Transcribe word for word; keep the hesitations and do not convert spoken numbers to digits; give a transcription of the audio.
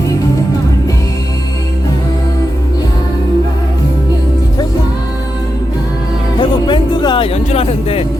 태국 태국 밴드가 연주를 하는데.